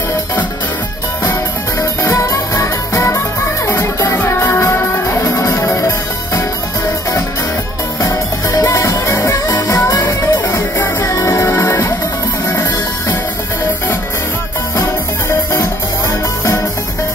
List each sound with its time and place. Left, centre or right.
1.2 s music: left
8.0 s music: left
9.5 s music: left
14.8 s music: left